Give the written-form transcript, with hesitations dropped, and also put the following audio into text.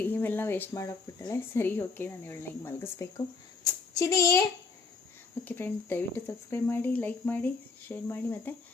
ಕ್ರೀಮೆಲ್ಲ waste ಮಾಡೋಕ್ಬಿಟ್ಟಳೆ. ಸರಿ, okay, ನಾನು ಇವಳನ್ನ ಈಗ ಮಲಗಿಸ್ಬೇಕು. ಚಿನಿ. ಓಕೆ ಫ್ರೆಂಡ್ಸ್, ದಯವಿಟ್ಟು ಸಬ್ಸ್ಕ್ರೈಬ್ ಮಾಡಿ, ಲೈಕ್ ಮಾಡಿ, ಶೇರ್ ಮಾಡಿ ಮತ್ತು.